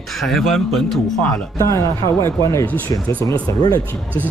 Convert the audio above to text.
台湾本土化了。当然了，它的外观呢也是选择所谓的 Serenity，就是。